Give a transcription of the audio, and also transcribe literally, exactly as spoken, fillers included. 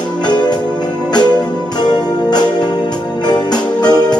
(no speech)